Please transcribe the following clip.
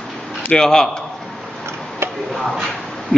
6号。